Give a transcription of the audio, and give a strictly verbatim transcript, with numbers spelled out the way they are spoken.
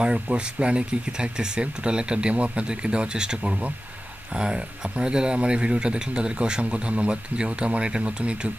আর course প্ল্যানে কী কী থাকতেছে total একটা ডেমো আপনাদেরকে দেওয়ার চেষ্টা করব। আর আপনারা যারা আমার এই ভিডিওটা দেখলেন তাদেরকে অসংখ্য ধন্যবাদ। যেহেতু আমার এটা নতুন ইউটিউব।